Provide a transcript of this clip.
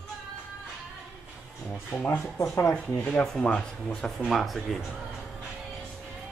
A fumaça tá fraquinha. Cadê a fumaça? Vou mostrar a fumaça aqui.